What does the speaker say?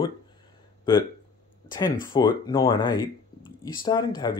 But 10 foot, 9'8", you're starting to have